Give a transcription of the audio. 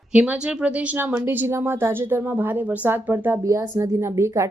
હિમાચલ પ્રદેશના મંડી જિલ્લામાં તાજેતરમાં ભારે વરસાદ પડતા બિયાસ નદીના બે કાંઠા.